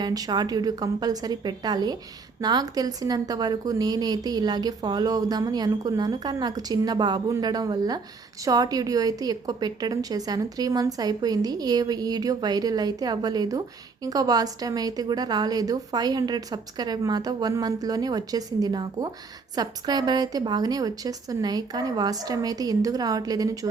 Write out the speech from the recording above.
And short video compulsory పెట్టాలి. నాకు తెలిసినంత వరకు నేనైతే ఇలాగే ఫాలో అవుదామని అనుకున్నాను. కానీ నాకు చిన్న బాబు ఉండడం వల్ల షార్ట్ వీడియో అయితే ఎక్కువ పెట్టడం చేశాను. 3 మంత్స్ అయిపోయింది, ఏ వీడియో వైరల్ అయితే అవ్వలేదు. ఇంకా వాచ్ టైం అయితే కూడా రాలేదు. 500 సబ్స్క్రైబ్ మాత్రం 1 మంత్లోనే వచ్చేసింది నాకు. సబ్స్క్రైబర్ అయితే బాగానే వచ్చేస్తున్నాయి, కానీ వాచ్ టైం అయితే ఎందుకు రావట్లేదని.